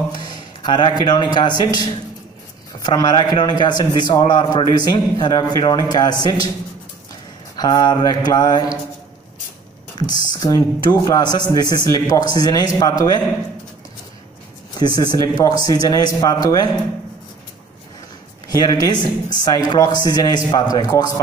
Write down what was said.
Arachidonic acid. From arachidonic acid, these all are producing arachidonic acid are it's going two classes. This is lipoxygenase pathway. This is lipoxygenase pathway. Here it is cyclooxygenase pathway, COX.